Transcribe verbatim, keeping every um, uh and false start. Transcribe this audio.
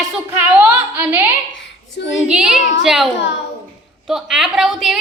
શું ખાઓ અને ઊંઘી જાઓ. તો આ પ્રવૃત્તિ એવી.